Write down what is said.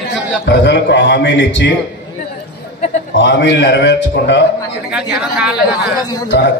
ప్రజలకు హామీలు ఇచ్చి హామీలు నెరవేర్చకుండా తన